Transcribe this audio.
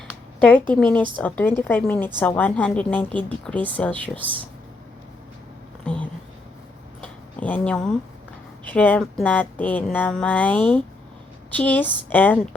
30 minutes o 25 minutes sa 190 degrees Celsius. Ayan. Ayan yung shrimp natin na may cheese and